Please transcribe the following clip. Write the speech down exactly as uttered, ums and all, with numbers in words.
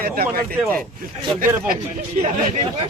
तू म्हणाल ते भाव. चल, दे रे पावती.